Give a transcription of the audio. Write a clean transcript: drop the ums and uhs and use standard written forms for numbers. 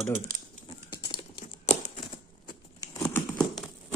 Order.